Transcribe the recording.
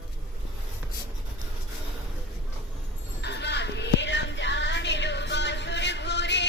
মাহে রমজান এলো বছর ঘুরে।